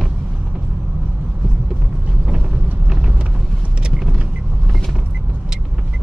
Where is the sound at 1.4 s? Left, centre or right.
Centre.